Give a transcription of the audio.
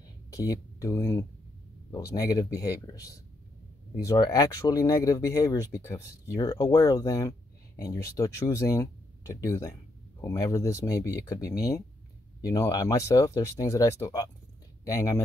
Keep doing those negative behaviors. These are actually negative behaviors because you're aware of them and you're still choosing to do them. Whomever this may be, it could be me. You know, I myself, there's things that I still, oh, dang, I messed